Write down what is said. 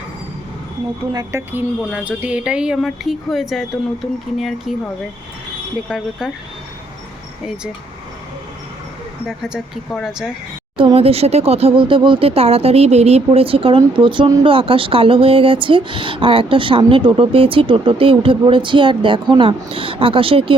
নতুন একটা কিনবো না, যদি এটাই আমার ঠিক হয়ে যায় তো নতুন কিনে আর কি হবে, বেকার বেকার। এই যে দেখা যাক কি করা যায়। তোমাদের সাথে কথা বলতে বলতে তাড়াতাড়ি বেরিয়ে পড়েছি, কারণ প্রচণ্ড আকাশ কালো হয়ে গেছে। আর একটা সামনে টোটো পেয়েছি, টোটোতেই উঠে পড়েছি। আর দেখো না আকাশের কি।